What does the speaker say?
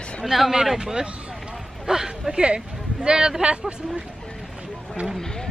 No, tomato bush. Okay. Is there another passport somewhere?